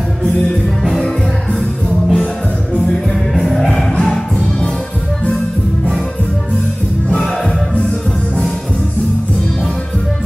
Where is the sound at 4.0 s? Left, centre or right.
Centre.